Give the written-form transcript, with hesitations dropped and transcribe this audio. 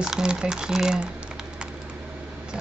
Такие.